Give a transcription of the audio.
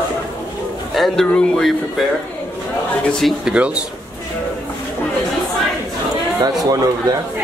And the room where you prepare. You can see the girls. That's one over there.